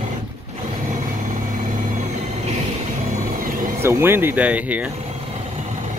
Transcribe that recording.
It's a windy day here.